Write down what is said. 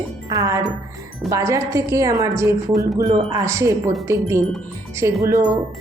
আর বাজার থেকে আমার যে ফুলগুলো আসে প্রত্যেক দিন, সেগুলো।